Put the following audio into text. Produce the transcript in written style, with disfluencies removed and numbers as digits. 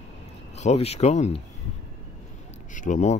רחוב ישכון, שלמה.